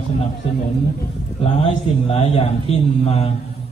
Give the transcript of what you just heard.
สนับสนุนหลายสิ่งหลายอย่างที่มา